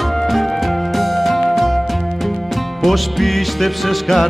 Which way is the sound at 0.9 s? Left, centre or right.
Centre.